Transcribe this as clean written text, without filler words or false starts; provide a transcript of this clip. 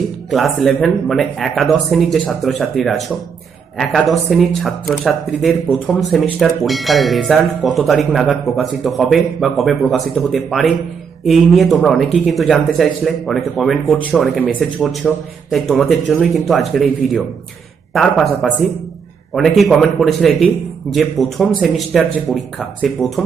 Class 11 মানে একাদশ শ্রেণীর যে ছাত্রছাত্রীরা আছো, একাদশ শ্রেণীর ছাত্রছাত্রীদের প্রথম সেমিস্টার পরীক্ষার রেজাল্ট কত তারিখ নাগাদ প্রকাশিত হবে বা কবে প্রকাশিত হতে পারে, এই নিয়ে তোমরা অনেকেই কিন্তু জানতে চাইছিলে, অনেকে কমেন্ট করছো, অনেকে মেসেজ করছো, তাই তোমাদের জন্যই কিন্তু আজকের এই ভিডিও। তার পাশাপাশি অনেকেই কমেন্ট করেছিল এটি যে প্রথম সেমিস্টার যে পরীক্ষা, সেই প্রথম